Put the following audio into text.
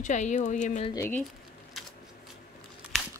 चाहिए हो ये मिल जाएगी।